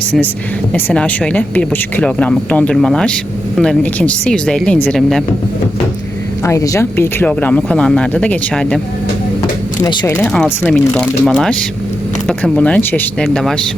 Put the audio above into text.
Mesela şöyle 1,5 kilogramlık dondurmalar. Bunların ikincisi %50 indirimli. Ayrıca 1 kilogramlık olanlarda da geçerli. Ve şöyle altılı mini dondurmalar. Bakın bunların çeşitleri de var.